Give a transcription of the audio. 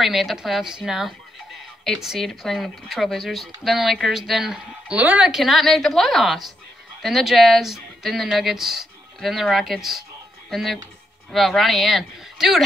Made the playoffs now. 8 seed playing the Trailblazers. Then the Lakers. Then Luna cannot make the playoffs. Then the Jazz. Then the Nuggets. Then the Rockets. Then the, well, Ronnie Ann. Dude,